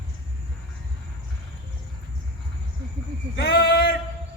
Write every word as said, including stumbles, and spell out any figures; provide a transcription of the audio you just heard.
Guard.